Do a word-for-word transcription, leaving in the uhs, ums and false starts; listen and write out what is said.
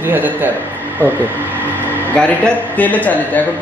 দুই হাজার তেরো। ওকে। গাড়িটা তেলে চালিত এখন।